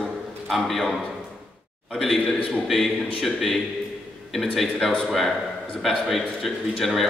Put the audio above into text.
And beyond. I believe that this will be and should be imitated elsewhere as the best way to regenerate.